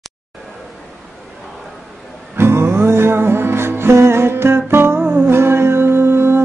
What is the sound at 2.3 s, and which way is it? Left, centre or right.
Music, right.